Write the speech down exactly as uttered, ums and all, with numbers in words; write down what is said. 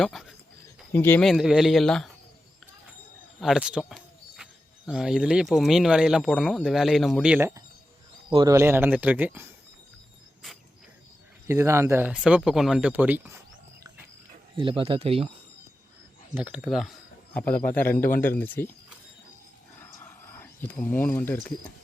இங்கேயுமே இந்த வேலியெல்லாம் அடைச்சிட்டோம். இதுலேயே இப்போது மீன் வலையெல்லாம் போடணும். இந்த வேலையை இன்னும் முடியலை, ஒரு வேலையாக நடந்துகிட்ருக்கு. இதுதான் அந்த சிவப்பு கூன் வண்டு பொறி. இதில் பார்த்தா தெரியும், இந்த கிடக்குதா. அப்போ அதை பார்த்தா ரெண்டு வண்டு இருந்துச்சு, இப்போ மூணு வண்டு இருக்குது.